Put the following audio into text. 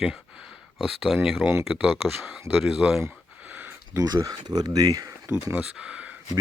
Останні гронки також дорізаємо. Дуже твердий. Тут у нас.